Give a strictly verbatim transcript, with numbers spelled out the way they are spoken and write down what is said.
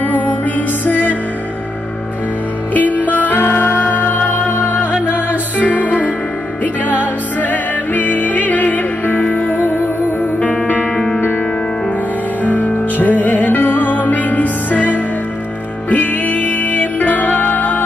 Νόμισε η μάνα σου για σεμί μου και νόμισε η μάνα.